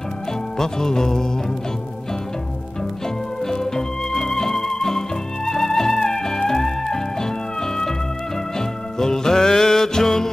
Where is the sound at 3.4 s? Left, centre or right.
Centre.